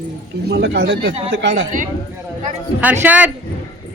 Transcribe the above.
तुम्हाला काढायचं असेल तर काढा. हर्षद.